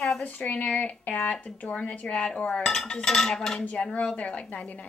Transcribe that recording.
Have a strainer at the dorm that you're at, or just don't have one in general, they're like 99